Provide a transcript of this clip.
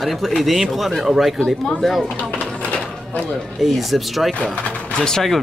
I didn't play. They didn't pull out a Raikou. They pulled out a Zebstrika. Zebstrika would